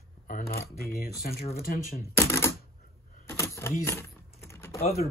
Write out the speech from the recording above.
are not the center of attention. These other